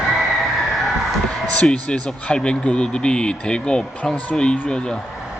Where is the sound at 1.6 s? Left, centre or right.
Centre.